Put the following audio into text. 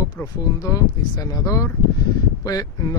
Profundo y sanador, pues.